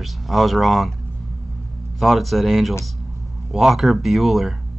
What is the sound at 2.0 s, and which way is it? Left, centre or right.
Speech, centre.